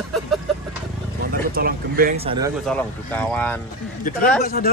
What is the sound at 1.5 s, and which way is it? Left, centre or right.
Speech, right.